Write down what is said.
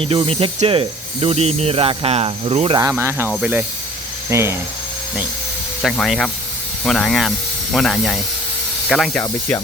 ดูมี texture ดูดีมีราคาหรูหราหมาเห่าไปเลย นี่ นี่ช่างหอยครับ หัวหน้างาน หัวหน้าใหญ่ กำลังจะเอาไปเชื่อม